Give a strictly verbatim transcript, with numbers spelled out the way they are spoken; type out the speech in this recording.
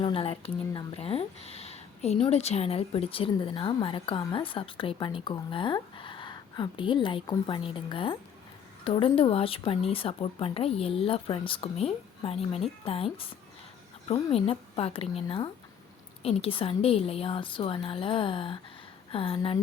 நல்லா இருக்கீங்கன்னு நம்புகிறேன். என்னோடய சேனல் பிடிச்சிருந்ததுன்னா மறக்காமல் சப்ஸ்கிரைப் பண்ணிக்கோங்க. அப்படியே லைக்கும் பண்ணிவிடுங்க. தொடர்ந்து வாட்ச் பண்ணி சப்போர்ட் பண்ணுற எல்லா ஃப்ரெண்ட்ஸ்க்குமே மணி மணி thanks. அப்புறம் என்ன பார்க்குறீங்கன்னா, இன்றைக்கி சண்டே இல்லையா? ஸோ அதனால் நண்டு.